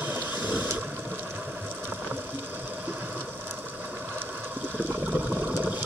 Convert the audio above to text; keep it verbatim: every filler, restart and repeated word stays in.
(no speech)